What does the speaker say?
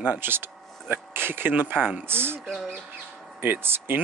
That just a kick in the pants. It's